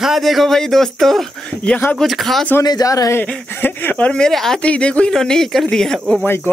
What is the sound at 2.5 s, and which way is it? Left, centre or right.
Speech, left.